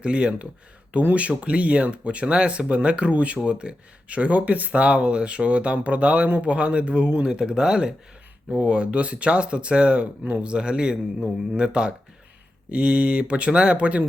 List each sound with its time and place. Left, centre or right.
0.0 s speech: right
8.5 s speech: right